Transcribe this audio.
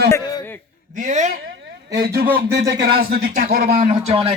দিয়ে এই যুবকদের থেকে রাজনৈতিক চাকর বানানো হচ্ছে অনেক।